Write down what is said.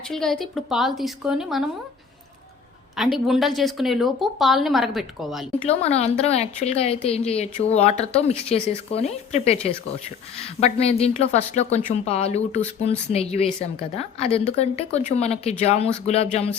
యాక్చువల్గా అయితే ఇప్పుడు పాలు తీసుకొని మనము అంటే ఉండలు చేసుకునే లోపు పాలని మరగపెట్టుకోవాలి. ఇంట్లో మనం అందరం యాక్చువల్గా అయితే ఏం చేయొచ్చు, వాటర్తో మిక్స్ చేసేసుకొని ప్రిపేర్ చేసుకోవచ్చు. బట్ మేము దీంట్లో ఫస్ట్లో కొంచెం పాలు, 2 స్పూన్స్ నెయ్యి వేసాం కదా, అది ఎందుకంటే కొంచెం మనకి జామున్స్, గులాబ్ జామున్స్.